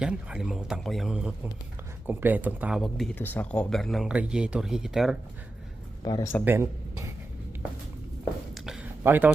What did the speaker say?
Yan, nakalimutan ko yung kumpletong tawag dito sa cover ng radiator heater para sa vent. Pakita ko.